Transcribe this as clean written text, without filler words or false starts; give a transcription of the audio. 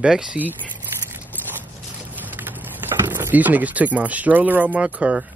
Back seat. These niggas took my stroller out my car.